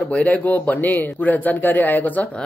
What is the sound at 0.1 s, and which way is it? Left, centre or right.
Speech, left.